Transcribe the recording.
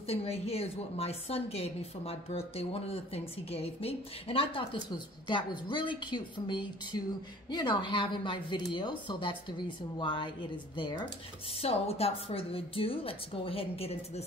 Thing right here is what my son gave me for my birthday, one of the things he gave me. And I thought that was really cute for me to, you know, have in my video. So that's the reason why it is there. So without further ado, let's go ahead and get into this.